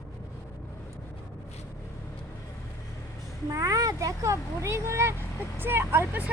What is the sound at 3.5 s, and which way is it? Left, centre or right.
Speech, right.